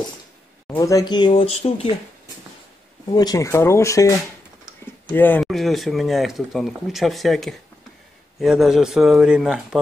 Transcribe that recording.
Вот такие вот штуки. Очень хорошие. Я им пользуюсь, у меня их тут он куча всяких. Я даже в свое время